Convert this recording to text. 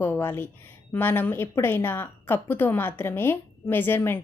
మనం ఎప్పుడైనా కప్పుతో మాత్రమే మెజర్మెంట్.